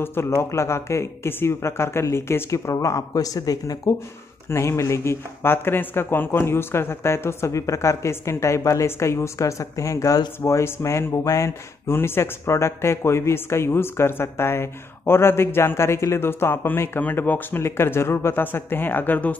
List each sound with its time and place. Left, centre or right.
0.0 s speech: left
4.5 s speech: left